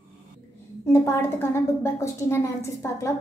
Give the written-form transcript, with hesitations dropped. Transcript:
இந்த பாடத்துக்கான book back question and answers பார்க்கலாம்.